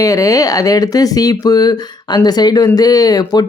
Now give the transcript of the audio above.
அதை எடுத்து சீப்பு அந்த சைடு வந்து.